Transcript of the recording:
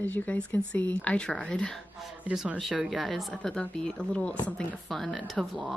As you guys can see, I tried. I just want to show you guys. I thought that would be a little something fun to vlog.